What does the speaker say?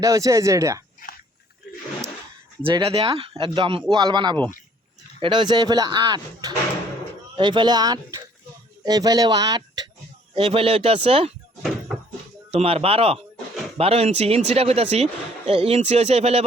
এটা হচ্ছে এই যে এটা, যেটা দেয়া একদম ওয়াল বানাবো। এটা হচ্ছে এই ফেলে 8, এই ফেলে 8, এই ফেলে 8, এই ফেলে হইতাছে তোমার 12, 12 ইঞ্চি। ইঞ্চিটা কইতাছি, ইঞ্চি হয়েছে এই ফেলে।